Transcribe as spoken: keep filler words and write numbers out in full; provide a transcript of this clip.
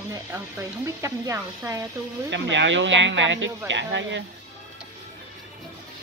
Ờ, tùy không biết châm vào xe tôi biết. Châm vào vô ngang này chứ chạy thôi chứ.